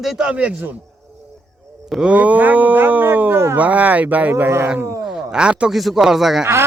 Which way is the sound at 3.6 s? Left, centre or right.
Right.